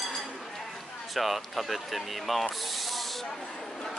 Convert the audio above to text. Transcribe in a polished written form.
じゃあ食べてみます。